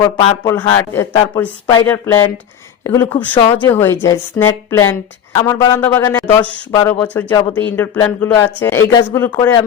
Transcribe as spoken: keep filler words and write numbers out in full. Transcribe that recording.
Purple heart, তারপর spider plant, এগুলো খুব সহজে হয়ে যায়। Snake plant. আমার বারান্দা বাগানে দশ বারো বছর যাবত ইনডোর প্ল্যান্টগুলো আছে। এই গাছগুলো করে।